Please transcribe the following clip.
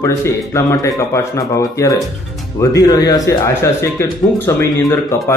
પડે છે, એટલા માટે કપાસના ભાવ અત્યારે વધી રહ્યા છે. આશા છે કે ટૂંક સમયની અંદર કપાસ.